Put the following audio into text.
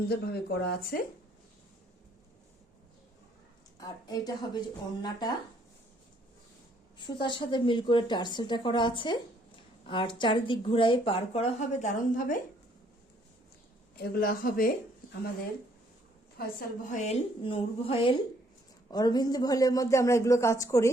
সুন্দরভাবে করা আছে। আর এইটা হবে যে ওড়নাটা, সুতার সাথে মিল করে টার্সেলটা করা আছে। আর চারিদিক ঘুরাই পার করা হবে দারুণভাবে। এগুলা হবে আমাদের ফয়সাল ভয়েল, নূর ভয়েল, অরবিন্দ ভয়েলের মধ্যে আমরা এগুলো কাজ করি।